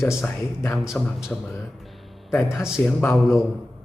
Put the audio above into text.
จะใสดังสม่ำเสมอ แต่ถ้าเสียงเบาลง